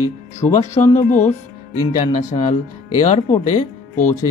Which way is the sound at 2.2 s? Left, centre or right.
Left.